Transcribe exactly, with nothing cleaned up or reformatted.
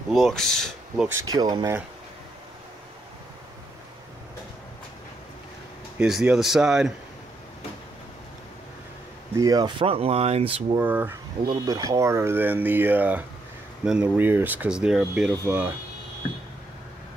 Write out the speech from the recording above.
Looks, looks killer, man. Here's the other side. The uh, front lines were a little bit harder than the uh, than the rears because they're a bit of a